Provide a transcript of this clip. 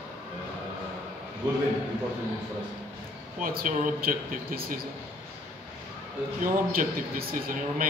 Good win, important win for us. What's your objective this season? Your objective this season, your main.